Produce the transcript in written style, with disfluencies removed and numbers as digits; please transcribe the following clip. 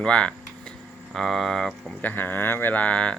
ว่า ผมจะหาเวลา